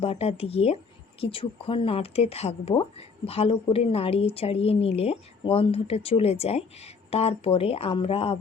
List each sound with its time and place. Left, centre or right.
0.0 s speech: left